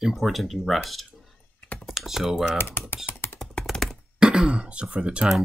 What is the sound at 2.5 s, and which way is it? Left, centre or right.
Speech, left.